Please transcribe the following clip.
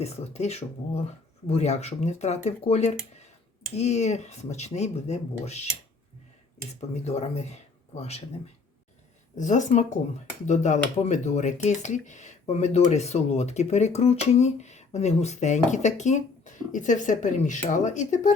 Кислоти, щоб було буряк, щоб не втратив колір. І смачний буде борщ із помідорами квашеними. За смаком додала помідори кислі, помідори солодкі перекручені, вони густенькі такі. І це все перемішала. І тепер